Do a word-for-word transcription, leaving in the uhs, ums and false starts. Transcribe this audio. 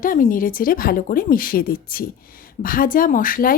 আমি নেড়ে চেড়ে ভালো করে মিশিয়ে দিচ্ছি। ভাজা মশলায়।